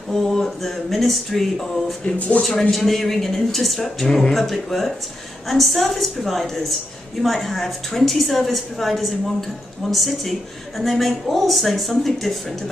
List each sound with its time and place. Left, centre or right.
0.1 s speech: centre
2.1 s speech: left
2.7 s speech: centre